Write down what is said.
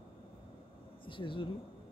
Isuzu.